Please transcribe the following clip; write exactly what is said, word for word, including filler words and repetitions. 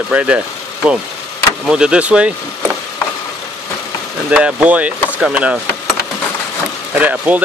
Right there. Boom. I moved it this way, and the boy is coming out. Right there. I pulled.